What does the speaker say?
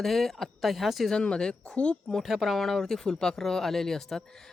आत्ता ह्या सीझनमध्ये खूप मोठ्या प्रमाणावरती फुलपाखरं आलेली असतात.